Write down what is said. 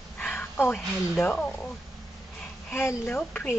Oh, hello. Hello, pretty.